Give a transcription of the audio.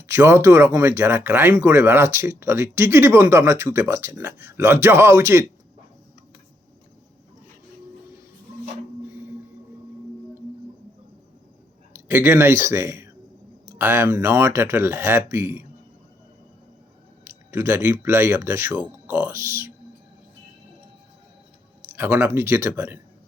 যত রকমের যারা ক্রাইম করে বেড়াচ্ছে, তাদের টিকিটই পর্যন্ত আপনার ছুঁতে পারছেন না। লজ্জা হওয়া উচিত। Again I say, I am not at all happy to the reply of the show cause. এখন আপনি যেতে পারেন।